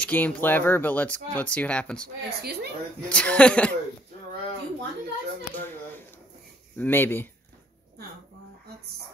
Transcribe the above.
Gameplay ever, but let's see what happens. Excuse me? Right at the end of the hallway. Turn around. You want to die today? Maybe. Oh, well, that's...